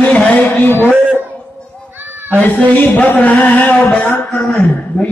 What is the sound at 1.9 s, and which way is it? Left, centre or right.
Children playing, right.